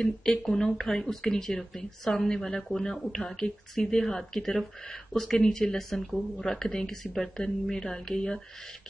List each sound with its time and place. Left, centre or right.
0.2 s speech: centre